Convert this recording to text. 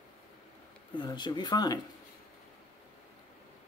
It should be fine.